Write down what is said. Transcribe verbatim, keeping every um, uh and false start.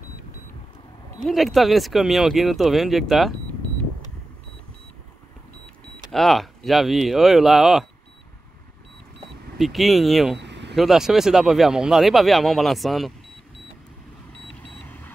E onde é que tá vindo esse caminhão aqui? Não tô vendo onde é que tá. Ah, já vi. Olha lá, ó. Pequenininho. Deixa eu, dar, deixa eu ver se dá pra ver a mão. Não dá nem pra ver a mão balançando.